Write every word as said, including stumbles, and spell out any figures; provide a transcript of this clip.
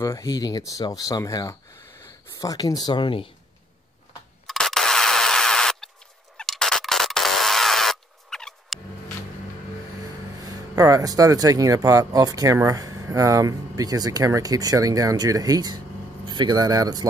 Overheating itself somehow. Fucking Sony. Alright, I started taking it apart off camera um, because the camera keeps shutting down due to heat. Figure that out, it's